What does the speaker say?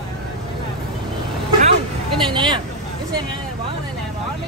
Không, cái này nè, cái xe hai này bỏ ở đây nè, bỏ mấy.